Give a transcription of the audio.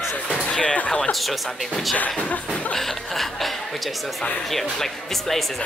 So here I want to show something which I saw something here. Like this place is